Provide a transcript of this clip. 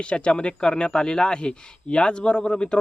याच्यामध्ये करण्यात आलेला आहे. याचबरोबर मित्रांनो.